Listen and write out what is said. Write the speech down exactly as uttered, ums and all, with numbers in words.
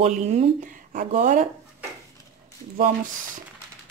Bolinho. Agora, vamos